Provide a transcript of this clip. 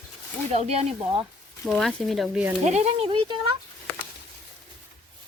อุ้ยดอกเดียวนี่บ่ บอกว่าสิมีดอกเดียวนะ เฮ้ยได้ทางนี้กูอีเจอแล้ว